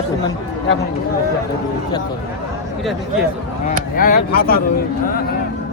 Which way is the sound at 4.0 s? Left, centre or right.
Left.